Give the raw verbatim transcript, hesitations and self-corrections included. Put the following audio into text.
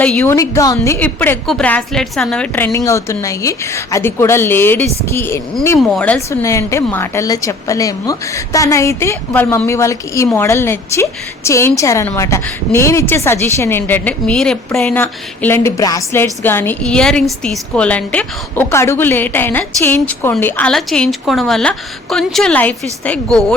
యూనిక్గా ఉంది. ఇప్పుడు ఎక్కువ బ్రాస్లెట్స్ అన్నవి ట్రెండింగ్ అవుతున్నాయి. అది కూడా లేడీస్కి ఎన్ని మోడల్స్ ఉన్నాయంటే మాటల్లో చెప్పలేము. తనైతే వాళ్ళ మమ్మీ వాళ్ళకి ఈ మోడల్ నచ్చి చేయించారనమాట. నేను ఇచ్చే సజెషన్ ఏంటంటే, మీరు ఎప్పుడైనా ఇలాంటి బ్రాస్లెట్స్ కానీ ఇయర్ రింగ్స్ తీసుకోవాలంటే ఒక అడుగు లేట్ అయినా చేయించుకోండి. అలా చేయించుకోవడం వల్ల కొంచెం లైఫ్ ఇస్తాయి. గోల్డ్.